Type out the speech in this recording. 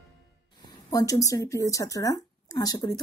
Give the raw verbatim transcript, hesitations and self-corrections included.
পঞ্চম শ্রেণীর প্রিয় ছাত্ররা, আশা করি।